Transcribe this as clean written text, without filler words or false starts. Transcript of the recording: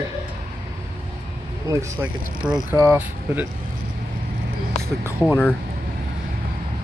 Looks like it's broke off, but it's the corner.